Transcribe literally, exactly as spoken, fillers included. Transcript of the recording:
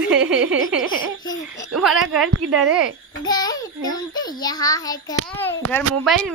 तुम्हारा घर किधर है? घर तुम तो यहाँ है घर। घर मोबाइल।